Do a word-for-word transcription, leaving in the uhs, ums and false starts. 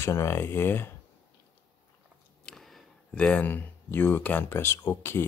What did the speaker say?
Right here. Then you can press OK.